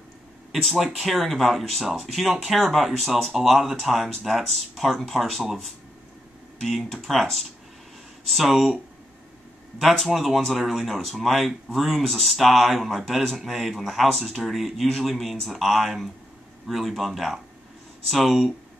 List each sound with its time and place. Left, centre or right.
0.5 s speech: centre
9.8 s speech: centre